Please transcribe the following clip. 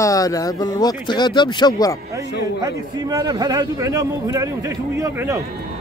نعم، الوقت غدا مشورة. هذيك السيمانة بحال هادو بعناهم وقفنا عليهم حتى شوية بعناهم.